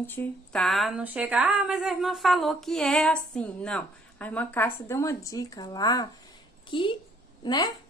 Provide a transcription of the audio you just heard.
Tá? Não chega, ah, mas a irmã falou que é assim. Não, a irmã Cássia deu uma dica lá que, né?